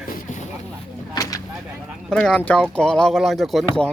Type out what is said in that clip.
พนักงานชาวเกาะเรากำลังจะขนของ